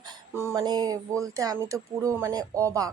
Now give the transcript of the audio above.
মানে বলতে আমি তো পুরো মানে অবাক।